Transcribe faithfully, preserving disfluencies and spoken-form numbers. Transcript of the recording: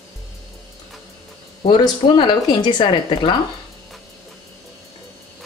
ஒரு ஸ்பூன் அளவுக்கு இஞ்சி சாறு எடுத்துக்கலாம்.